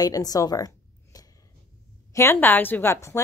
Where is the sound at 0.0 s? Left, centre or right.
Left.